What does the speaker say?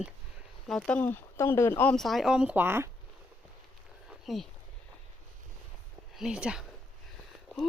เราต้องเดินอ้อมซ้ายอ้อมขวา นี่ นี่จ้ะ